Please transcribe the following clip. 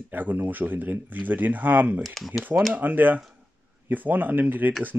Ergonomisch so hindrehen, wie wir den haben möchten. Hier vorne an dem Gerät ist